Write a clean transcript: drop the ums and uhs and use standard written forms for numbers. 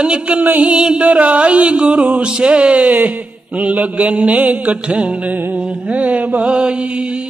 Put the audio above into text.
तनिक नहीं डराई गुरु से, लगन कठिन है भाई।